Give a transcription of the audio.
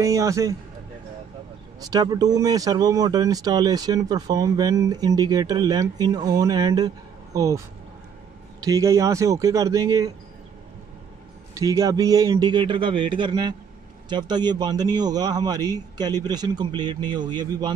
यहाँ से स्टेप 2 में servo motor installation perform when indicator lamp in on and off. ठीक है, यहाँ से ओके कर देंगे। ठीक है, अभी ये इंडिकेटर का वेट करना है, जब तक ये बंद नहीं होगा हमारी कैलिब्रेशन कंप्लीट नहीं होगी। अभी बंद।